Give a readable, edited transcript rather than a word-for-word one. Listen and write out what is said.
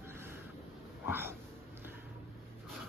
Wow.